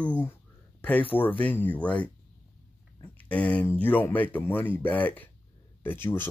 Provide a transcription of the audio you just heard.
Pay for a venue, right? And you don't make the money back that you were